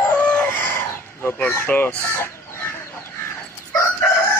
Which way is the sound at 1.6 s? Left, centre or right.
Left.